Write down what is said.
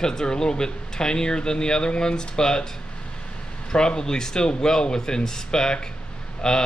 Because they're a little bit tinier than the other ones, but probably still well within spec.